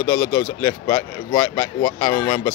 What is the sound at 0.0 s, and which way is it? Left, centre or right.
Speech, centre.